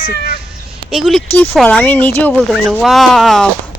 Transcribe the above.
এগুলি কি ফল আমি নিজেও বলতে পারি না। ওয়াও।